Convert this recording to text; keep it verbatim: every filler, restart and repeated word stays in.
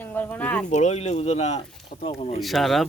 এখন বড় হইলে বুঝো না কত। সারা।